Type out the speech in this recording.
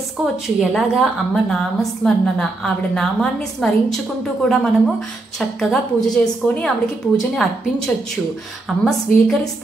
చేసుకోవచ్చు. ఎలాగా? అమ్మ నామస్మరణ, ఆవిడ నామాన్ని స్మరించుకుంటూ కూడా మనము చక్కగా పూజ చేసుకొని ఆవిడకి పూజని అర్పించవచ్చు. అమ్మ స్వీకరిస్తారు.